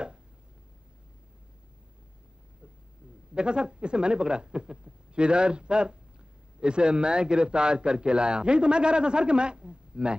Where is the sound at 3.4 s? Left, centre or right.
Right.